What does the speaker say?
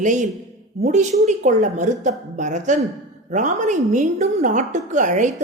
நிலையில் முடிசூடிக் கொள்ள மறுத்த பரதன் ராமனை மீண்டும் நாட்டுக்கு அழைத்து